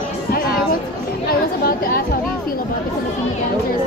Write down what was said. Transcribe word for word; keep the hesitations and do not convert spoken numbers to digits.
I, I was I was about to ask, how do you feel about the Filipino dancers?